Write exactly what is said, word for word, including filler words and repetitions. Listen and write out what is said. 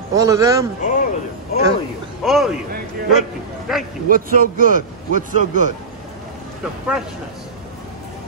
All of them? All of you. All of you. All of you. Thank you. Thank you. Thank you. What's so good? What's so good? The freshness.